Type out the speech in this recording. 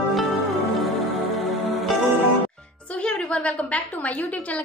So hey everyone, welcome back to my YouTube channel.